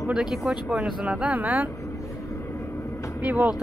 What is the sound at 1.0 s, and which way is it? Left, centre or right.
Speech, right.